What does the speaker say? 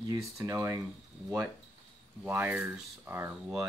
Used to knowing what wires are what.